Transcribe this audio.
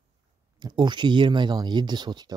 Общий yer maydoni 7 sotikda.